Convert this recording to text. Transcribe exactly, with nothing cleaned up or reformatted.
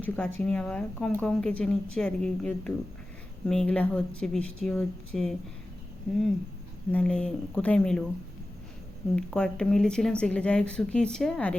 কিছু কাচিনি, আবার কম কম কেচে নিচ্ছি আর কি, যেহেতু মেঘলা হচ্ছে, বৃষ্টি হচ্ছে, হুম, নাহলে কোথায় মেলবো। কয়েকটা মেলেছিলাম, সেগুলো যাই হোক শুকিয়েছে। আর।